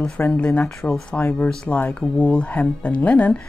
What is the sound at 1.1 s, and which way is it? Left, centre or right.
Speech, left.